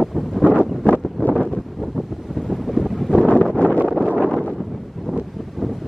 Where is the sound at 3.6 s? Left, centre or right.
Right.